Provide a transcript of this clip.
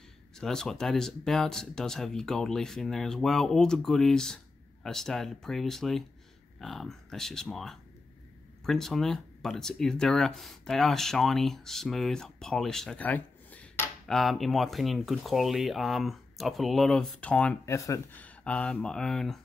So that's what that is about. It does have your gold leaf in there as well. All the goodies, as stated previously. That's just my prints on there, but they are shiny, smooth, polished. Okay, in my opinion, good quality. I put a lot of time, effort, my own.